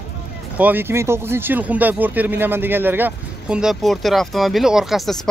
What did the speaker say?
Xo'p, 2009-yil Hyundai Porter minaman deganlarga Hyundai Porter avtomobili orqasida.